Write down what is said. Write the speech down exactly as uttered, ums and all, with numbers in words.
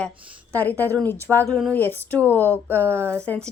ತರಿತಾಯಿದ್ರು. ನಿಜವಾಗ್ಲೂ ಎಷ್ಟು ಸೆನ್ಸಿಟಿವ್.